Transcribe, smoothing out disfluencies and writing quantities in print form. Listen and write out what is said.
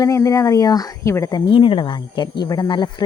എന്തിനാണെന്നറിയോ? ഇവിടുത്തെ മീനുകൾ വാങ്ങിക്കാൻ. ഇവിടെ നല്ല